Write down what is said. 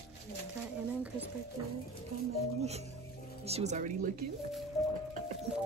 Got Anna and Chris back there. Got Maggie. She was already looking.